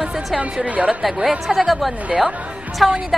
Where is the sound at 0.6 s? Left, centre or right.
Right.